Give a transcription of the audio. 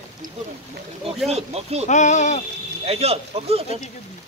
मकसूद मकसूद हाँ। एजाज।